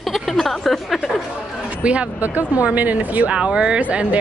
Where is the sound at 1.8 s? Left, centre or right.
Right.